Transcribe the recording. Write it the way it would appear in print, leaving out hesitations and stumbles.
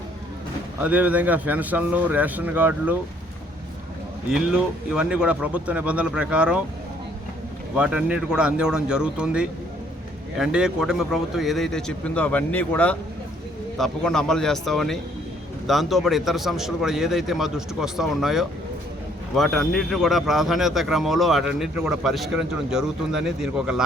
అదేవిధంగా పెన్షన్లు, రేషన్ కార్డులు, ఇల్లు ఇవన్నీ కూడా ప్రభుత్వ నిబంధనల ప్రకారం వాటన్నిటి కూడా అందివ్వడం జరుగుతుంది. ఎన్డీఏ కూటమి ప్రభుత్వం ఏదైతే చెప్పిందో అవన్నీ కూడా తప్పకుండా అమలు చేస్తామని, దాంతోపాటు ఇతర సమస్యలు కూడా ఏదైతే మా దృష్టికి వస్తూ ఉన్నాయో వాటన్నిటిని కూడా ప్రాధాన్యత క్రమంలో వాటన్నిటిని కూడా పరిష్కరించడం జరుగుతుందని, దీనికి ఒక